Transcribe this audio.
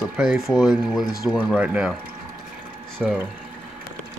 I paid for it and what it's doing right now. So.